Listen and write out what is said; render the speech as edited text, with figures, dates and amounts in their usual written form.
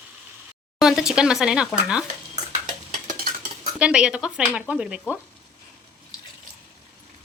ಅಂತ ಚಿಕನ್ ಮಸಾಲೆನ ಹಾಕೊಳ್ಳೋಣ. ಚಿಕನ್ ಬೇಯೋ ತನಕ ಫ್ರೈ ಮಾಡ್ಕೊಂಡು ಬಿಡಬೇಕು.